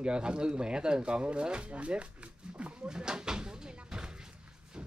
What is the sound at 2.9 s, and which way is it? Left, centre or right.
Cupboard open or close, centre.